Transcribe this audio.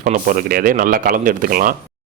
பண்ண போகிறது கிடையாது. நல்லா கலந்து எடுத்துக்கலாம்.